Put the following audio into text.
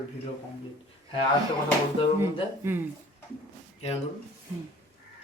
Video complete. হ্যাঁ, আর একটা কথা বলতে হবে ওর মধ্যে। কেন ধরুন।